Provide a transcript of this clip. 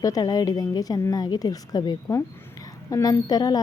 ತಳ ಹಿಡಿದಂಗೆ ಚೆನ್ನಾಗಿ ತಿರ್ಗಿಸ್ಕೋಬೇಕು. ನಂತರ.